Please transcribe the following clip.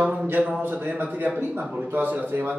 Ya no vamos a tener materia prima porque todas se las está llevando.